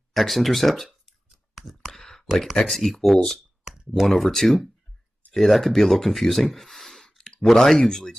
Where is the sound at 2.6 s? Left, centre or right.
Centre.